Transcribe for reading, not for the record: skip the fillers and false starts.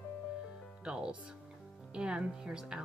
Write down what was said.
dolls. And here's